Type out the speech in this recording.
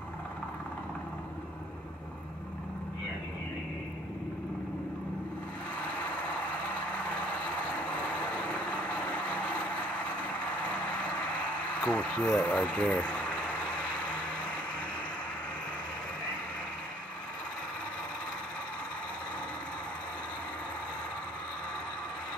Cool shit right there.